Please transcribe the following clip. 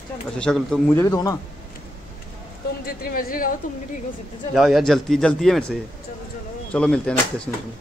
अच्छा, शक्ल तो मुझे भी दो ना। तुम जितनी मर्जी लगाओ, तुम नहीं ठीक हो सकते। चलो। जाओ यार, जलती जलती है मेरे से। चलो, चलो। चलो, मिलते हैं नेक्स्ट डेस्टिनेशन।